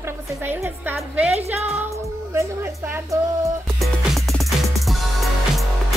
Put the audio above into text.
Pra vocês aí o resultado. Vejam! Vejam o resultado!